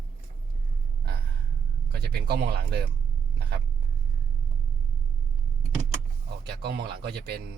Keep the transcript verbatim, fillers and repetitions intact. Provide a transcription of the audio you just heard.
อ่า ก็จะเป็นกล้องมองหลังเดิมนะครับ ออกจากกล้องมองหลังก็จะเป็น